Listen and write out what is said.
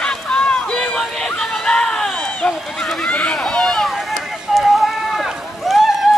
Vamos, petición viejo nomás.